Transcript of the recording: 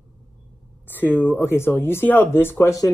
2. Okay, so you see how this question